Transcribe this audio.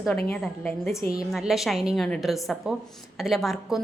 തുടങ്ങിയതല്ല, എന്ത് ചെയ്യും, നല്ല ഷൈനിങ് ആണ് ഡ്രസ്സ്. അപ്പോൾ അതിലെ വർക്കൊന്നും.